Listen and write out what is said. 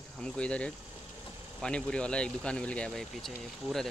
हमको इधर एक पानी पूरी वाला एक दुकान मिल गया भाई पीछे, ये पूरा।